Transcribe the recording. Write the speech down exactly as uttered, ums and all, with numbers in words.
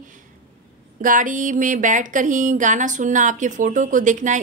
गाड़ी में बैठकर ही गाना सुनना, आपके फ़ोटो को देखना।